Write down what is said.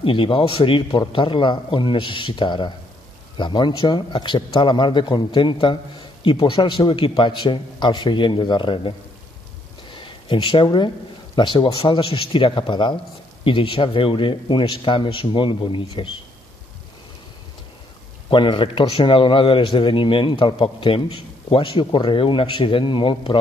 I li va oferir portar-la on necessitara. La monja acceptà la mar de contenta i posà el seu equipatge al seient de darrere. En seure, la seua falda s'estirà cap a dalt i deixà veure unes cames molt boniques. Quan el rector se n'adonà de l'esdeveniment al poc temps, quasi ocorregué un accident molt prop.